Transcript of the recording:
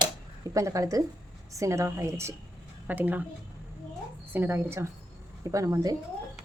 இப்போ இந்த கழுத்து சின்னதாக ஆயிடுச்சு. பார்த்தீங்களா? சின்னதாக ஆயிடுச்சா? இப்போ நம்ம வந்து